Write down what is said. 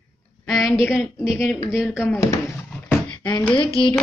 And they will come over here. And there's a key to